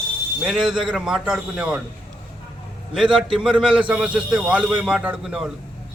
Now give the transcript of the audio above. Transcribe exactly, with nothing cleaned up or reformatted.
Manager దగ్గర మాట్లాడుకునేవాళ్ళు, లేదా timber Mela సమస్య వస్తే వాళ్ళు పోయి మాట్లాడుకునేవాళ్ళు.